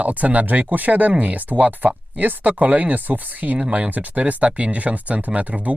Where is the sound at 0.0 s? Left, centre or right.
Right.